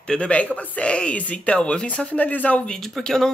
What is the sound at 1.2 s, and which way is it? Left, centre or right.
Speech, left.